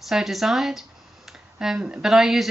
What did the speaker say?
so desired. But I use